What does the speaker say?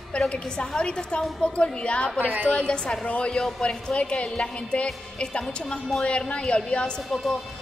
Pero que quizás ahorita está un poco olvidada por esto del desarrollo, por esto de que la gente está mucho más moderna y ha olvidado ese poco.